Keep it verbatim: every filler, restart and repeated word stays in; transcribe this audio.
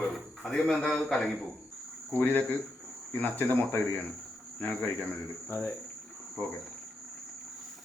അധികം എന്താ, അത് കലങ്ങിപ്പോകും. കൂരിയിലേക്ക് ഈ നച്ചന്റെ മുട്ട ഇടുകയാണ് ഞങ്ങൾക്ക് കഴിക്കാൻ വേണ്ടിയിട്ട്. അതെ. ഓക്കെ.